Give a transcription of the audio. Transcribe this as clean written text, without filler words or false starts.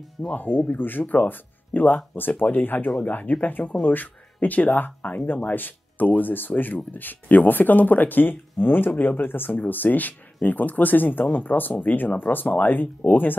No @IgorJujuProf. E lá você pode aí radiologar de pertinho conosco e tirar ainda mais todas as suas dúvidas. Eu vou ficando por aqui, muito obrigado pela atenção de vocês. Eu encontro com vocês então no próximo vídeo, na próxima live, ou quem sabe